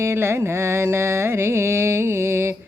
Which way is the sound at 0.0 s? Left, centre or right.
Right.